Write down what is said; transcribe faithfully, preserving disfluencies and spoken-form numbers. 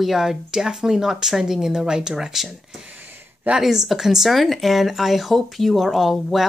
We are definitely not trending in the right direction. That is a concern, and I hope you are all well.